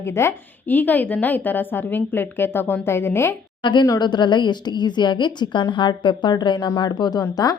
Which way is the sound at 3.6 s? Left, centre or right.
Left.